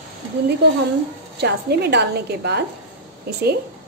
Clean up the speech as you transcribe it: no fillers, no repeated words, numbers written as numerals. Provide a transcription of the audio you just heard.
बूंदी को हम चाशनी में डालने के बाद इसे